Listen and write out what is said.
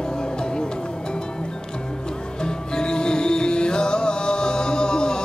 Hilihia.